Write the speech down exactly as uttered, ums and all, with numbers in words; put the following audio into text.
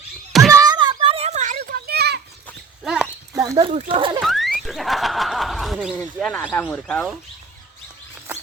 બાપા રે, મારું કોકે. લે, દંડો દૂસો હે લે. ક્યાં નાઠા મૂર્ખાઓ.